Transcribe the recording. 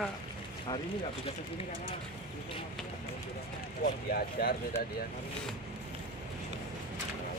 Hari ini nggak bisa ke sini karena informasinya. Wah, diajar beda dia.